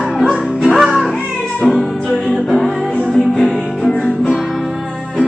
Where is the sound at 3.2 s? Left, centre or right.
Centre.